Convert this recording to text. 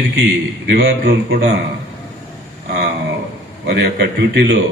వీరికి reward role కూడా వారి యొక్క డ్యూటీలో.